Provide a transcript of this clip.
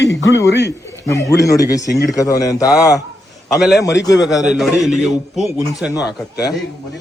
ಗುಳಿ ಉರಿ ನಮ್ ಗುಳಿ ನೋಡಿ ಗೈಸ್ ಹೆಂಗ್ ಹಿಡ್ಕತವನೆ ಅಂತ. ಆಮೇಲೆ ಮರಿ ಕುಯ್ಬೇಕಾದ್ರೆ ಇಲ್ಲಿ ನೋಡಿ, ಇಲ್ಲಿಗೆ ಉಪ್ಪು ಹುಣ್ಸೆಹಣ್ಣು ಹಾಕತ್ತೆ.